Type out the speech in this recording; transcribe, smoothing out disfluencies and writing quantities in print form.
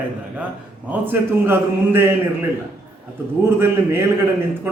ಇದ್ದಾಗ ಮಾವೋತ್ಸೆ ತುಂಗ್ ಅದ್ರ ಮುಂದೆ ಏನಿರಲಿಲ್ಲ, ಅಥವಾ ದೂರದಲ್ಲಿ ಮೇಲ್ಗಡೆ ನಿಂತ್ಕೊಂಡು.